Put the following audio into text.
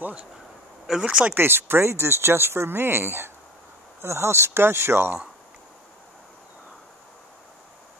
It looks like they sprayed this just for me. How special.